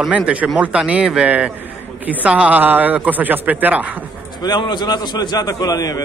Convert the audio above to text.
Attualmente c'è molta neve, chissà cosa ci aspetterà. Speriamo una giornata soleggiata con la neve.